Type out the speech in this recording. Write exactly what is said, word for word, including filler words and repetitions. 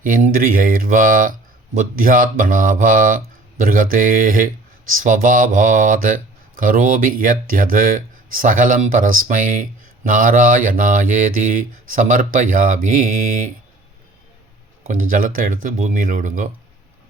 இந்திரியைர்வா புத்தியாத்மனா வா பிருகதேஹ ஸ்வபாவாத் கரோமி யத்யத் சகலம் பரஸ்மை நாராயணாயேதி சமர்ப்பயாமி. கொஞ்சம் ஜலத்தை எடுத்து பூமியில் விடுங்கோ.